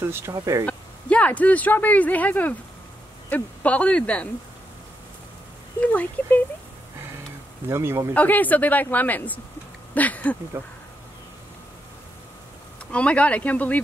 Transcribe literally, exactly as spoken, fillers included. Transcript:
To the strawberry. Yeah, to the strawberries, they have it bothered them. You like it, baby? Yummy, you want me to Okay, so they like lemons. Here you go. Oh my god, I can't believe